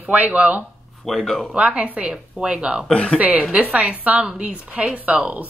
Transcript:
Fuego. Fuego. Well, I can't say it. Fuego. He said, this ain't some of these pesos.